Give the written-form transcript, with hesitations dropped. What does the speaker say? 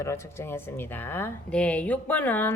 측정했습니다. 네, 6번은